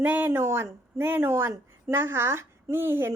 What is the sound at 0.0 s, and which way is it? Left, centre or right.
Speech, right.